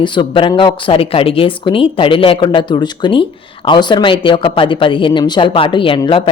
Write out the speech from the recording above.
శుభ్రంగా ఒకసారి కడిగేసుకుని తడి లేకుండా తుడుచుకుని అవసరమైతే ఒక 10-15 నిమిషాల పాటు ఎండలో.